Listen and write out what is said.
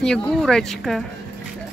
Снегурочка.